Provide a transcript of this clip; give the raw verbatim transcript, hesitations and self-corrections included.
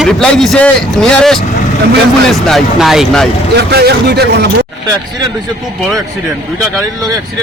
Reply দিছে nearest ambulance নাই। নাই। নাই। একটা এক দুইটা। একটা অ্যাক্সিডেন্ট হয়েছে, খুব বড় অ্যাক্সিডেন্ট, দুইটা গাড়ির লগে অ্যাক্সিডেন্ট।